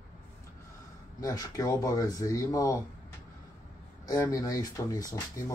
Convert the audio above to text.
Neke obaveze imao. Emina isto nisam snimao.